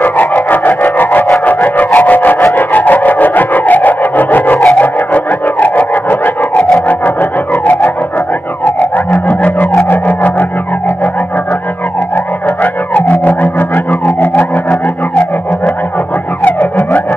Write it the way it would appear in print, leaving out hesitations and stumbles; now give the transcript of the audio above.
(no speech)